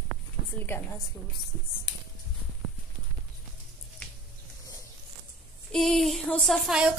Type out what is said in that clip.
Desligando as luzes. E o sofá eu